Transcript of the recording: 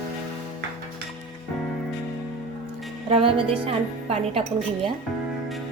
रव्यामध्ये छान पाणी टाकून घेऊया.